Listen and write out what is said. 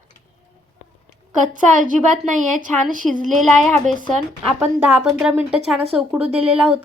कच्चा अजिबात नाही आहे, छान शिजलेला आहे हा बेसन. आपण 10-15 मिनटं छान असं उकडू दिलेला होता.